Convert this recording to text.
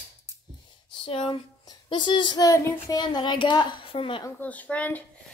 So, this is the new fan that I got from my uncle's friend.